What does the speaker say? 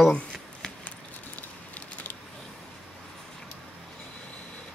Shalom.